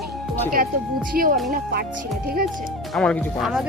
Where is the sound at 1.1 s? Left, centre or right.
Right.